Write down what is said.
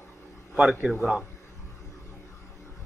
Per kilogram.